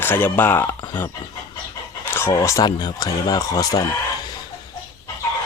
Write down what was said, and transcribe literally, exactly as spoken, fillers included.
คายาบ้าครับ คอสั้นครับคายาบ้าคอสั้น